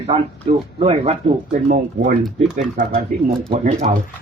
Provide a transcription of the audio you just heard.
บรรจุด้วยวัตถุเป็นมงคลที่เป็นสรรพสิ่งมงคลให้เรา